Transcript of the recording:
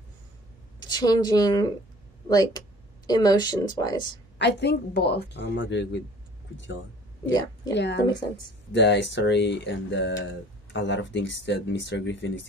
Changing, like, emotions wise? I think both. I'm agree with y'all. Yeah, that makes sense. The story and a lot of things that Mr. Griffin is.